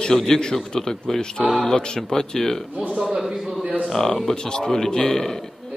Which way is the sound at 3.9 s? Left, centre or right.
Centre.